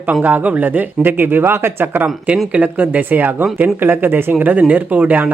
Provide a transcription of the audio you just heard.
பங்காக உள்ளது. இன்றைக்கு விவாக சக்கரம் தென்கிழக்கு திசையாகும். தென்கிழக்கு திசைங்கிறது நெருப்பு.